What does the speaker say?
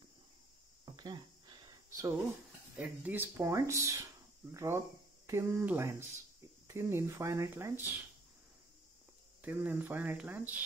Okay, so at these points draw thin lines, thin infinite lines, thin infinite lines.